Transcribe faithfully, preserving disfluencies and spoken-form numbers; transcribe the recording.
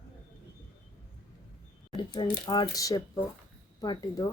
Different heart shape pot ಇದು.